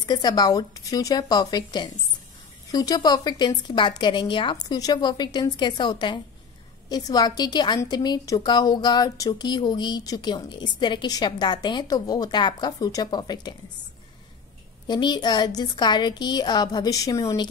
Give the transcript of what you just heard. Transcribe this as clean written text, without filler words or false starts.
Discuss about future perfect tense. Future perfect tense की बात करेंगे आप। Future perfect tense कैसा होता है? इस वाक्य के अंत में चुका होगा, चुकी होगी, चुके होंगे, इस तरह के शब्द आते हैं तो वो होता है आपका future perfect tense. यानी जिस कार्य की भविष्य में होने की।